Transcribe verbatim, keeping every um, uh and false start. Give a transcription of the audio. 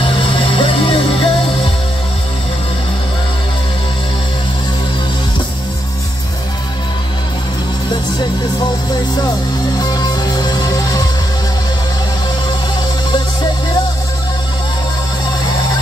Right here, we good? Let's shake this whole place up. Let's shake it up.